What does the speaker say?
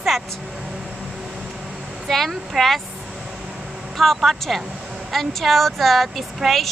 Set. Then press power button until the display.